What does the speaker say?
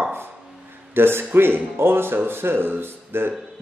The screen also shows the